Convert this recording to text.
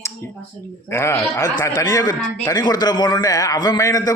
அது தனியாக தனி கொடுத்துட போனோடனே அவன் மைனத்தை.